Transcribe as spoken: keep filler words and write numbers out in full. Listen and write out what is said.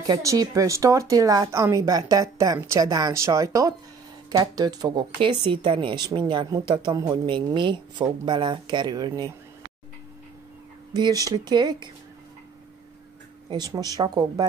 Egy csípős tortillát, amiben tettem csedán sajtot. Kettőt fogok készíteni, és mindjárt mutatom, hogy még mi fog bele kerülni. Virslikék, és most rakok bele.